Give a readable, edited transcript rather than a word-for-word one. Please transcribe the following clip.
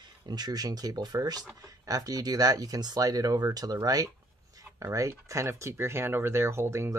intrusion cable first. After you do that, you can slide it over to the right. All right, kind of keep your hand over there holding